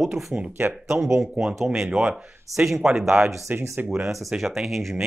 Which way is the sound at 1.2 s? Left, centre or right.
Centre.